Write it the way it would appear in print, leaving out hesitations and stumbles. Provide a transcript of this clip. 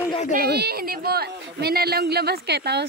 Ay, hindi po. May nalanglabas kay tapos.